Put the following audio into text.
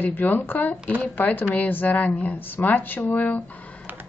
Ребенка, и поэтому я их заранее смачиваю.